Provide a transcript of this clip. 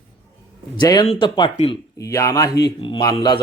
जयंत पाटील यांनाही मानला.